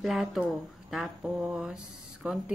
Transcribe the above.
Plato. Tapos, konti.